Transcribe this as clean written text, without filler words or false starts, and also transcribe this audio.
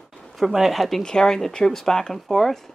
from when it had been carrying the troops back and forth.